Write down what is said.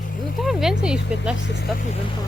No tak, więcej niż 15 stopni bym powiedziała.